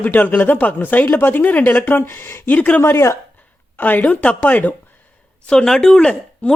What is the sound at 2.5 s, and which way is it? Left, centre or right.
Speech, left.